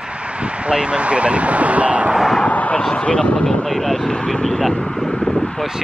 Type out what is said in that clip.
والله ما نكذب عليكم بالله، هادشي زوين اخوتي، والله الا هادشي زوين بالله.